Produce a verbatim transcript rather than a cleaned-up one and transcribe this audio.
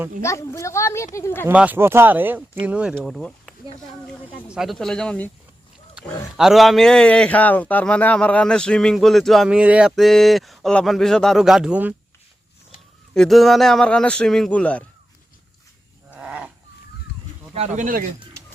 মাছ পথাৰ এ কিনো হেৰি কৰিব। চাইডত পেলাই যাম আমি। আৰু আমি এই এই খাল, তাৰমানে আমাৰ কাৰণে চুইমিং পুল এইটো। আমি ইয়াতে অলপমান পিছত আৰু গা ধুম। এইটো মানে আমাৰ কাৰণে চুইমিং পুল আৰু। গা ধুই কেনে লাগে?